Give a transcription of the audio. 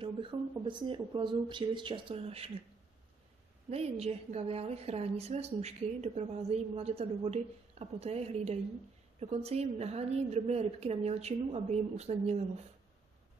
Kterou bychom obecně u plazů příliš často nenašli. Nejenže gaviály chrání své snůšky, doprovázejí mláďata do vody a poté je hlídají, dokonce jim nahánějí drobné rybky na mělčinu, aby jim usnadnily lov.